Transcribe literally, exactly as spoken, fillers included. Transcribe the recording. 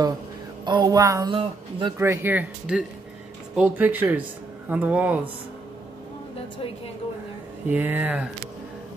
Oh wow, look, look right here. Did, old pictures on the walls. Oh, that's why you can't go in there. Yeah.